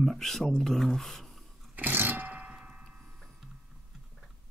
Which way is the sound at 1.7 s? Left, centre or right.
Right.